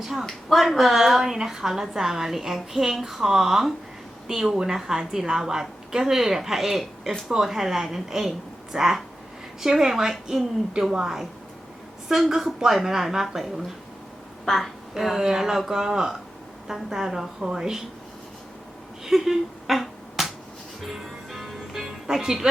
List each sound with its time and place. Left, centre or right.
0.0 s a woman's voice: centre
12.0 s a woman's voice: centre
14.4 s a woman's voice: centre
14.9 s a woman's voice: centre
19.0 s a sound: centre
20.8 s music: centre